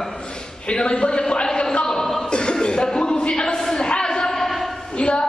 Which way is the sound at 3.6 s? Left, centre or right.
Centre.